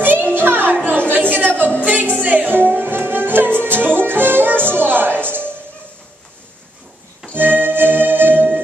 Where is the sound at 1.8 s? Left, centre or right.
Right.